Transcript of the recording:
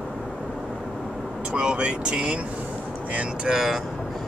12:18, and